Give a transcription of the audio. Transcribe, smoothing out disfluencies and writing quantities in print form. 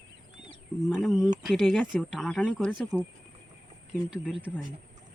মানে মুখ কেটে গেছে, ও টানাটানি করেছে খুব, কিন্তু বেরোতে পারেনি।